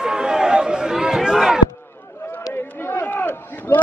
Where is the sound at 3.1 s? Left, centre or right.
Left.